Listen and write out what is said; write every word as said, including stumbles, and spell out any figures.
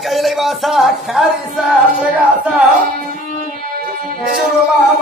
கைலைவாசா காரிசா பிரகாசா.